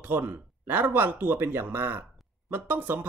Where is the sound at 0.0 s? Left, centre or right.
Right.